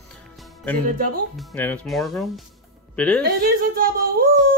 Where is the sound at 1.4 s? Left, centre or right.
Centre.